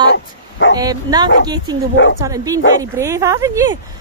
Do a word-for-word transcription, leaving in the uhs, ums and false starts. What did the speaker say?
That, um, navigating the water and being very brave, haven't you?